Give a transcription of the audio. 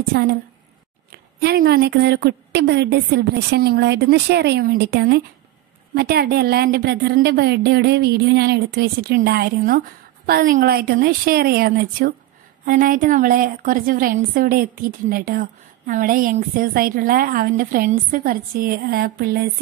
Channel. ഞാൻ ഇന്ന് വന്നേക്കുന്ന ഒരു കുട്ടി ബർത്ത്ഡേ സെലിബ്രേഷൻ നിങ്ങളായിട്ടൊന്ന് ഷെയർ ചെയ്യാൻ വേണ്ടിയിട്ടാണ്. മറ്റാരുടെ അല്ല, എന്റെ ബ്രദറിന്റെ ബർത്ത്ഡേയുടെ വീഡിയോ ഞാൻ എടുത്തു വെച്ചിട്ടുണ്ടായിരുന്നു. അപ്പോൾ അത് നിങ്ങളായിട്ടൊന്ന് ഷെയർ ചെയ്യാമെന്ന് വെച്ചു. അതിനായിട്ട് നമ്മളെ കുറച്ച് ഫ്രണ്ട്സ് ഇവിടെ എത്തിയിട്ടുണ്ട് കേട്ടോ. നമ്മുടെ യങ്സ്റ്റേഴ്സ് ആയിട്ടുള്ള അവന്റെ ഫ്രണ്ട്സ് കുറച്ച് പിള്ളേഴ്സ്.